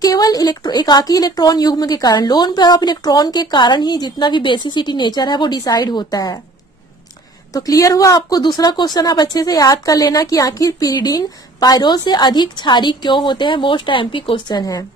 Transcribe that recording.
केवल एकाकी इलेक्ट्रॉन युग्म के कारण, lone pair of electron के कारण ही जितना भी बेसिसिटी नेचर है वो डिसाइड होता है। तो क्लियर हुआ आपको। दूसरा क्वेश्चन आप अच्छे से याद कर लेना कि आखिर पिरिडीन पायरोल से अधिक क्षारीय क्यों होते हैं, most MP question है।